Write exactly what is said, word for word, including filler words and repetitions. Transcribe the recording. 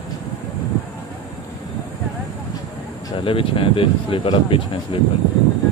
पहले भी छः थे स्लीपर, अब भी छः स्लीपर।